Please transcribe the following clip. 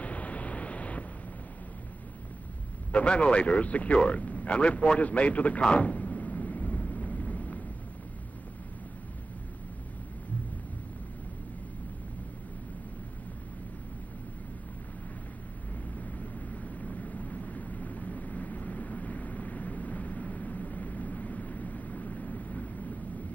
The ventilator is secured and report is made to the con.